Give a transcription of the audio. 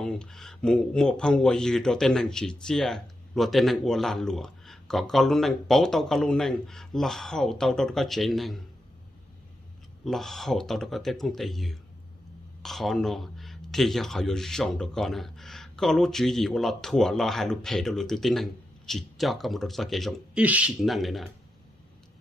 Mus muaj phooj ua ywg rau tej neeg tsim txiaj, luag tej neeg ua lag luam, kom koj lub neej pauv tau koj lub neej, los haum tau rau koj tsev neeg, los haum tau rau koj tej phooj tej ywg. Qhov no thiaj yog qhov yuav zoo rau koj na. Koj lub tswv yim uas los thuam los hais lus phem rau lwm tus tib neeg tsis coj koj mus rau txoj kev zoo ib sim neej li na.